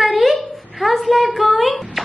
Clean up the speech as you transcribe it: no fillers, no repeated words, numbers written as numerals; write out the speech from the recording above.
Buddy, how's life going?